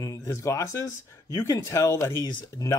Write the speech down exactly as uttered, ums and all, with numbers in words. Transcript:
His glasses, you can tell that he's not.